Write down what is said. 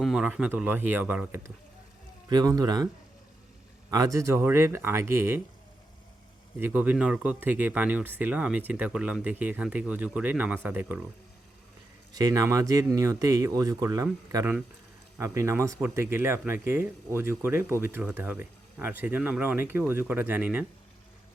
রহমতুল্লাহি আবরকাত। প্রিয় বন্ধুরা, আজ জহরের আগে যে গভীর নলকূপ থেকে পানি উঠছিল, আমি চিন্তা করলাম দেখি এখান থেকে অজু করে নামাজ আদায় করব। সেই নামাজের নিয়তেই অজু করলাম, কারণ আপনি নামাজ পড়তে গেলে আপনাকে অজু করে পবিত্র হতে হবে, আর সেজন্য আমরা অনেকেই অজু করা জানি না।